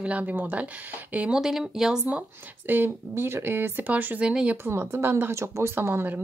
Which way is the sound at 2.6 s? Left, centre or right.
Right.